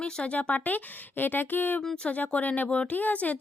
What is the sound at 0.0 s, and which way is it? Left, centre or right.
Speech, left.